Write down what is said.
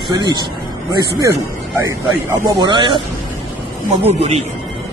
Feliz. Não é isso mesmo? Aí, tá aí, a Aboboreia, uma gordurinha.